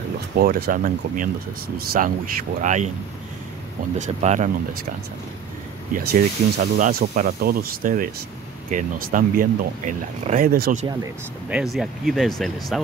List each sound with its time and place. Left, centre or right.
0.4 s speech: right
4.0 s speech: right
5.9 s speech: right
11.4 s speech: centre